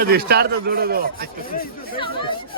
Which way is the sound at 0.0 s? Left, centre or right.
Right.